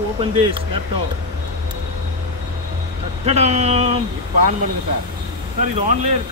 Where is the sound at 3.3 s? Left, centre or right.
Right.